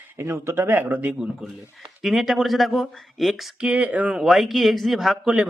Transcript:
এখানে উত্তরটা হবে 11 দিয়ে গুণ করলে। তিনেরটা বলেছে দেখো, এক্সকে ওয়াইকে এক্স দিয়ে ভাগ করলে।